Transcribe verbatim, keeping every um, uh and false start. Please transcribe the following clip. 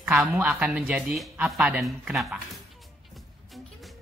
Kamu akan menjadi apa dan kenapa? Mungkin.